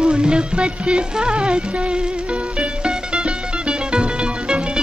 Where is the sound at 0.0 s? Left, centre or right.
Right.